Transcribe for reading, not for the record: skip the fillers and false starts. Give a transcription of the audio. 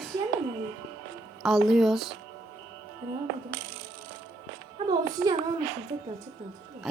Obsidyen de mi alıyoruz? Alıyoruz. Ben almadım. Ama obsidyen olmasın, tekrar tekrar tekrar.